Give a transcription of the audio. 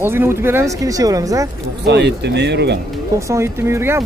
Ozgina o'tib beramiz, kelishaveramiz, a? 97 ming yurgan. 97 ming yurgan.